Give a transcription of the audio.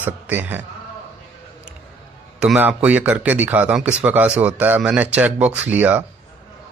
सकते हैं। तो मैं आपको ये करके दिखाता हूँ किस प्रकार से होता है। मैंने चेक बॉक्स लिया।